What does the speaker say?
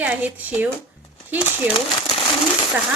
आहेत शेव. ही शेव तुम्ही 6